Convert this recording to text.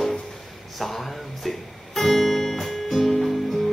3 4